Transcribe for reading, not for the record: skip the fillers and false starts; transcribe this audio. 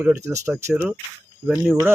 కట్టిన స్ట్రక్చరు ఇవన్నీ కూడా.